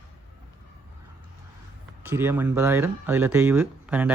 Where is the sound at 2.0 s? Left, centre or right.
Centre.